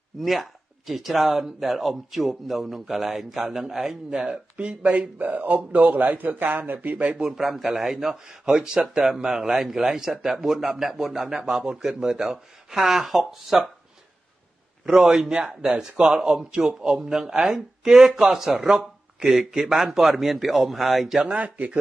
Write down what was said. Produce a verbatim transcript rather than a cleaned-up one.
អ្នកជាច្រើនដែលអ៊ំជួបនៅក្នុងកន្លែងកាលនឹងឯងពីរ បី អ៊ំដូរកន្លែងធ្វើការនៅពីរ បី បួន ប្រាំកន្លែងនោះ ហើយសុទ្ធតែមួយកន្លែងកន្លែងសុទ្ធតែបួន ដប់នាក់ បួន ដប់នាក់។ បងប្អូនគិតមើលទៅ ហាសិប ហុកសិប រយនាក់ដែលស្គាល់អ៊ំជួបអ៊ំនឹងឯង គេក៏សរុបគេគេបានព័ត៌មានពីអ៊ំហើយអញ្ចឹងណាគេ។